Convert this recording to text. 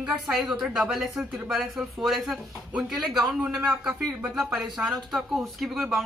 उनका साइज होता है XXL, XXL, 4XL, उनके लिए गाउन ढूंढने में आप काफी मतलब परेशान होते हो, तो आपको उसकी भी कोई बाउंड।